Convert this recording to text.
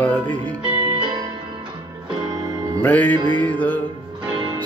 Maybe the